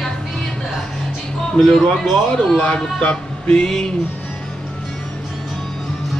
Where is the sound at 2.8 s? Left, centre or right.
Left.